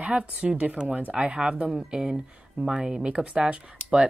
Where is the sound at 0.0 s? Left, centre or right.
Right.